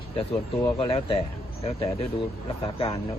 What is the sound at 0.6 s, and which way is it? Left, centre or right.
Speech, centre.